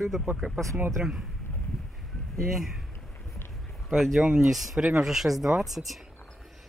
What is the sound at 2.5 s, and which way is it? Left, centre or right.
Speech, centre.